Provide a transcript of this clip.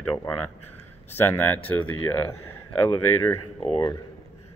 Don't want to send that to the elevator or